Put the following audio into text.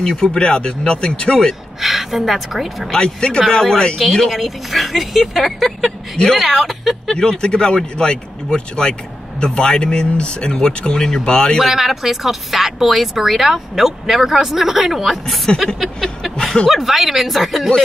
You poop it out. There's nothing to it. Then that's great for me. I think about what I gaining anything from it either. In and out. You don't think about what the vitamins and what's going in your body. When I'm at a place called Fat Boys Burrito, nope, never crossed my mind once. What vitamins are in this?